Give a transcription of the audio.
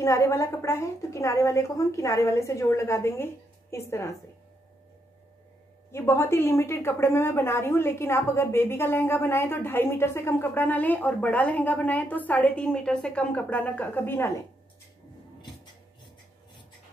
किनारे वाला कपड़ा है तो किनारे वाले को हम किनारे वाले से जोड़ लगा देंगे इस तरह से। ये बहुत ही लिमिटेड कपड़े में मैं बना रही हूँ, लेकिन आप अगर बेबी का लहंगा बनाएं तो 2.5 मीटर से कम कपड़ा ना लें और बड़ा लहंगा बनाएं तो 3.5 मीटर से कम कपड़ा ना कभी ना लें।